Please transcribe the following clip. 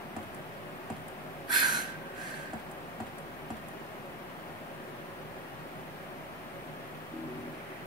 (no speech)